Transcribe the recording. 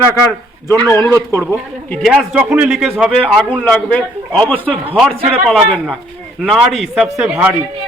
রাখার জন্য অনুরোধ করব কি গ্যাস যখনই লিকেজ হবে, আগুন লাগবে, অবশ্যই ঘর ছেড়ে পালাবেন না। নারী সবসে ভারী।